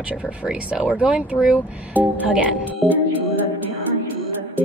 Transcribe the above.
For free. So we're going through again.